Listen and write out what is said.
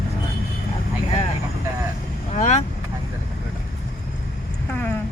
Ha?